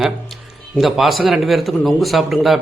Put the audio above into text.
இந்த பசங்க 2 பேர்த்துக்கும் நொங்கு சாப்பிடுங்கடா.